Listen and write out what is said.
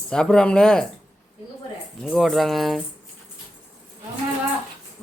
சாப்பிட்றாம்ல. எங்கே போகிற? எங்கே ஓடுறாங்க? வாமா வா.